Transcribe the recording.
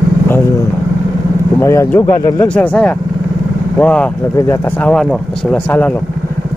Aduh, lumayan juga dan lengser saya. Wah, lebih di atas awan loh, ke sebelah sana loh.